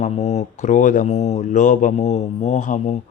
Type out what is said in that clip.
క్రోధము, లోభము, మోహము.